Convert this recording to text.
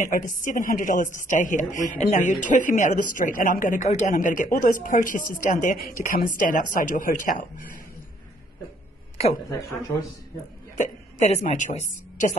Over $700 to stay here, and now you're turfing me out of the street, and I'm going to go down, I'm going to get all those protesters down there to come and stand outside your hotel. Yep. Cool. If that's your choice. Yep. That is my choice. Just